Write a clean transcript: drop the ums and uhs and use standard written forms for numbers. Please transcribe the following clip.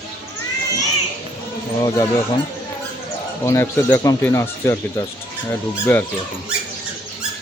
ওরাও যাবে এখন। এখন অ্যাপসে দেখলাম ট্রেন আসছে আর কি, জাস্ট হ্যাঁ ঢুকবে আর কি এখন।